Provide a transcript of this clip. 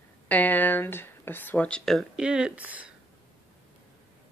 And a swatch of it.